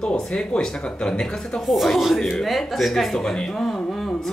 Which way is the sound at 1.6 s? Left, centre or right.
Centre.